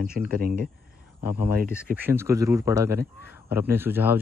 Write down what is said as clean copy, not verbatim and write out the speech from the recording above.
Mention करेंगे। आप हमारी डिस्क्रिप्शंस को ज़रूर पढ़ा करें और अपने सुझाव।